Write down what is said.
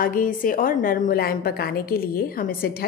आगे इसे और नरम मुलायम पकाने के लिए हम इसे ढक